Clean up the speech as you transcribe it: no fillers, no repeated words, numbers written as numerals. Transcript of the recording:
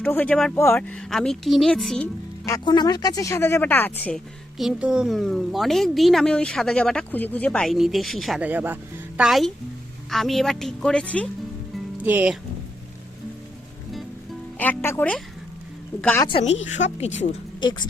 হয়ে যাওয়ার পর আমি কিনেছি। এখন আমার কাছে সাদা জবাটা আছে, কিন্তু অনেক দিন আমি ওই সাদা জবাটা খুঁজে খুঁজে পাইনি, দেশি সাদা জবা। তাই আমি এবার ঠিক করেছি যে একটা করে গাছ আমি সব কিছুর এক্সট্রা।